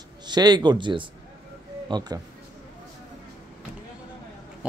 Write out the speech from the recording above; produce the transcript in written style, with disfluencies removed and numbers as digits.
সেই গর্জিয়াস। ওকে।